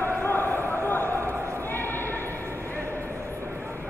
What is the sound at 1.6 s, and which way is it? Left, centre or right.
Clip-clop, left.